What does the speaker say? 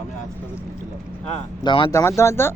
আমি আস্তে আস্তে তুলছিলাম। হ্যাঁ। দাও, মার দাও, মার দাও, মার দাও।